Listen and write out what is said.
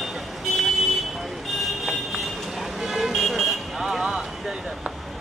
हाँ, इधर इधर।